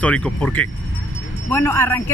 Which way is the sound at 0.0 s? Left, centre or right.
Centre.